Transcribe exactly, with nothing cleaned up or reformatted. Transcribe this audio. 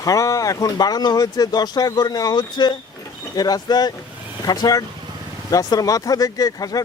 ভাড়া এখন বাড়ানো হয়েছে, দশ টাকা করে নেওয়া হচ্ছে। এ রাস্তায় খাসার রাস্তার মাথা থেকে খাসার।